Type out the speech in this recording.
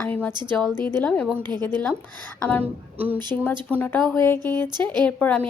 আমি মাছে জল দিয়ে দিলাম এবং ঢেকে দিলাম। আমার শিং মাছ ভুনাটাও হয়ে গিয়েছে। এরপর আমি